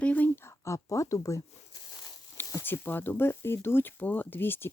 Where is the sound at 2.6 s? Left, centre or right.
Left.